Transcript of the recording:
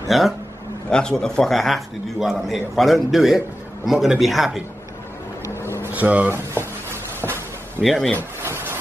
Yeah? That's what the fuck I have to do while I'm here. If I don't do it, I'm not gonna be happy. So, you get me?